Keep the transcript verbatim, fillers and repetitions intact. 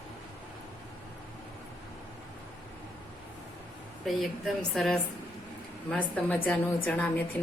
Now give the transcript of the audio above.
એકદમ સરસ મસ્ત મજાનું ચણા મેથીનું.